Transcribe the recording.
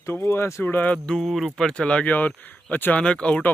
तो वो ऐसे उड़ाया, दूर ऊपर चला गया और अचानक आउट ऑफ।